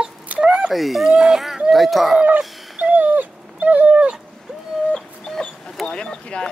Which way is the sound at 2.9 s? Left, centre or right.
Right.